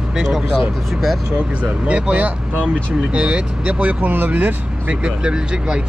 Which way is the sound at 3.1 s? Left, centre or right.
Right.